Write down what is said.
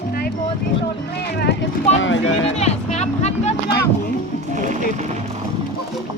นายโพธิโดนแกล้งนะ บอลสีนะเนี่ย3,000นะพี่น้อง ถุงติด